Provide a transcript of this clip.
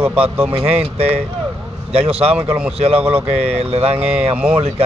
Para toda mi gente, ya ellos saben que los murciélagos lo que le dan es amor y cariño.